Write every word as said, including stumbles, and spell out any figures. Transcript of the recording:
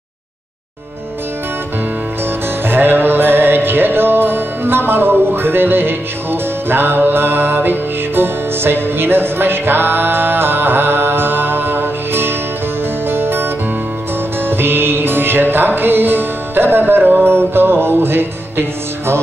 Hele, dědo, na malou chviličku, na lávičku sedni, nezmeškáš. Vím, že taky tebe berou touhy, ty.